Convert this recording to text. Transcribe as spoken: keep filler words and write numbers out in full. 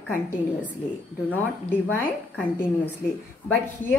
Continuously. Do not divide continuously. But here